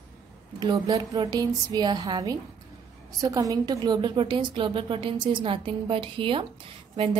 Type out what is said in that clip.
Globular proteins we are having. So coming to globular proteins, globular proteins is nothing but here when the